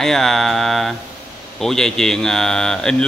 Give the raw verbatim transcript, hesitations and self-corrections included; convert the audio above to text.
Của dây chuyền in.